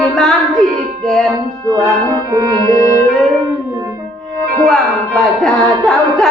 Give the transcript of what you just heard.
มานทิพย์แดนสวงคุณเด้อ ปวงประชาชาวไท